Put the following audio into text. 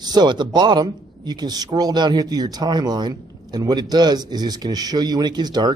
So at the bottom, you can scroll down here through your timeline, and what it does is it's going to show you when it gets dark.